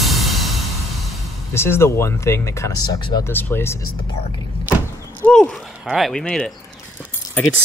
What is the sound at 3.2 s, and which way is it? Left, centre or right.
Speech, left.